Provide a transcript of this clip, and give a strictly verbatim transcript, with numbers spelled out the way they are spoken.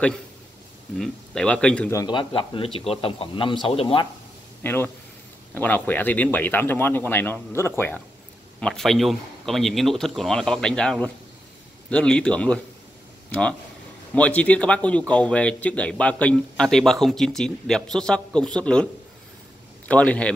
Kênh. Ừ, đẩy ba kênh thường thường các bác gặp nó chỉ có tầm khoảng năm sáu trăm oát thế thôi. Con nào khỏe thì đến bảy tám trăm oát, nhưng con này nó rất là khỏe. Mặt phay nhôm, các bác nhìn cái nội thất của nó là các bác đánh giá luôn, rất lý tưởng luôn. Đó. Mọi chi tiết các bác có nhu cầu về chiếc đẩy ba kênh a tê ba không chín chín đẹp xuất sắc, công suất lớn, các bác liên hệ.